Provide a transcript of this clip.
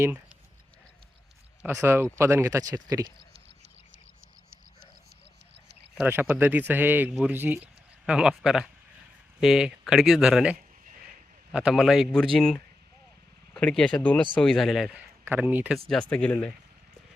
असं उत्पादन घेतात शेतकरी. तर अशा पद्धतीचं हे एकबुर्जी, माफ करा, हे खडकीच धरण आहे. आता मला एकबुर्जीन खडकी अशा दोनच सवयी झालेल्या आहेत, कारण मी इथेच जास्त गेलेलो आहे.